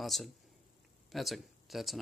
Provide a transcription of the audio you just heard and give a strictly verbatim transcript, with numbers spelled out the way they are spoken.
That's a that's a that's a.